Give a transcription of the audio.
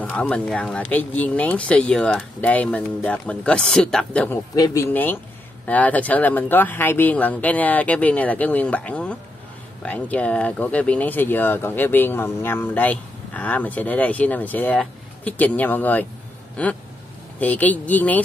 Hỏi mình rằng là cái viên nén xơ dừa đây, mình đợt mình có sưu tập được một cái viên nén. Thật sự là mình có hai viên lần, cái viên này là cái nguyên bản của cái viên nén xơ dừa, còn cái viên mà mình ngâm đây, mình sẽ để đây xíu nữa mình sẽ thuyết trình nha mọi người. Thì cái viên nén.